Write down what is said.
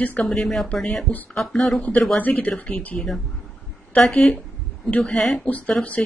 जिस कमरे में आप पढ़े हैं उस अपना रुख दरवाजे की तरफ कीजिएगा, ताकि जो है उस तरफ से।